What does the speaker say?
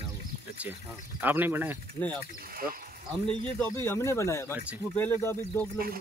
अच्छा, हाँ। आपने बनाया? नहीं, आपने तो? हमने ये तो अभी हमने बनाया। अच्छा। वो पहले तो अभी 2 किलोमीटर।